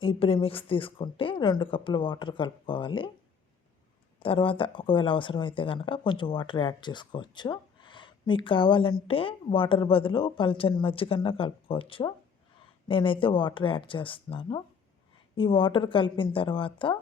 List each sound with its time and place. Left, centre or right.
0.0 s a woman's voice: centre
4.2 s a woman's voice: centre